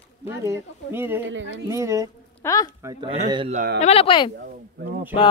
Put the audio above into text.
Mire, mire, mire. Ah. Ahí está. Démosle pues. No.